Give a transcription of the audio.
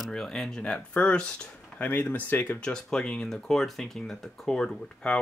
Unreal Engine. At first, I made the mistake of just plugging in the cord, thinking that the cord would power.